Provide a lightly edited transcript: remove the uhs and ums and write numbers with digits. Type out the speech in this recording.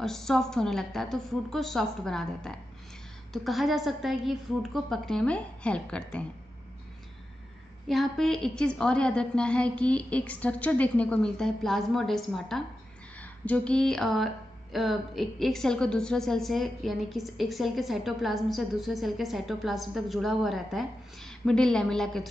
और सॉफ्ट होने लगता है, तो फ्रूट को सॉफ्ट बना देता है। तो कहा जा सकता है कि ये फ्रूट को पकने में हेल्प करते हैं। यहाँ पे एक चीज़ और याद रखना है कि एक स्ट्रक्चर देखने को मिलता है प्लाज्मोडेस्माटा, जो कि एक सेल को दूसरे सेल से, यानी कि एक सेल के साइटोप्लाज्म से दूसरे सेल के साइटोप्लाज्म तक जुड़ा हुआ रहता है मिडिल लैमेला के।